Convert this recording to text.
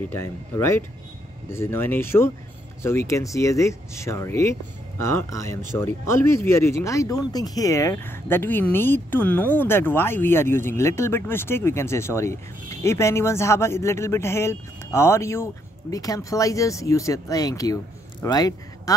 Time, right? This is no an issue. So we can see as a sorry or I am sorry. Always we are using. I don't think here that we need to know that why we are using. Little bit mistake, we can say sorry. If anyone's have a little bit help or you become pleasures, you say thank you, right?